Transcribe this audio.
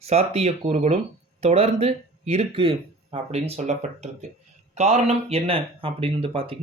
சாத்தியக்கூறுகளும் தொடர்ந்து இருக்கு அப்படின்னு சொல்லப்பட்டிருக்கு. காரணம் என்ன அப்படின்னு வந்து பார்த்தீங்கன்னா.